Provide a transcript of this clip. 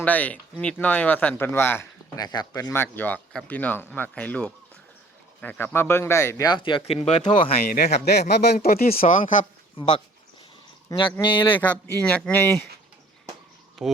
ได้นิดหน่อยว่าสั่นเพิ่นว่านะครับเพิ่นมักหยอกครับพี่น้องมักให้รูป นะครับมาเบิ่งได้เดี๋ยวจะขึ้นเบอร์โทรให้นะครับเด้อมาเบิ่งตัวที่สองครับ บัก ยักษ์ใหญ่เลยครับ อียักษ์ใหญ่